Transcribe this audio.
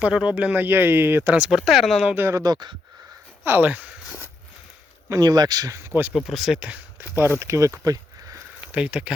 Перероблена є, і транспортерна на один рядок. Але мені легше когось попросити, пару таки викопай. Та й таке.